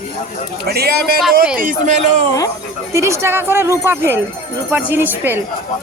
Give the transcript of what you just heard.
बढ़िया में लो, 30 में लो। 30 টাকা করে রূপা ফেল, রূপার জিনিস ফেল।